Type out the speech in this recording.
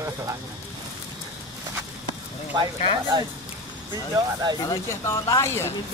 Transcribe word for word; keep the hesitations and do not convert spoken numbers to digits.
បាយអត់អីពីរដងអត់អី ឥឡូវចេះតដៃ។